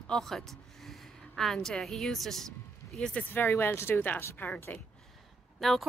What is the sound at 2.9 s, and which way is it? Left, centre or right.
Speech, centre.